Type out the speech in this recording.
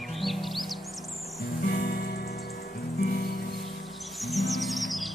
(no speech)